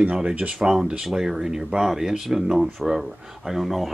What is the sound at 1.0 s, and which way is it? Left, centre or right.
Speech, centre.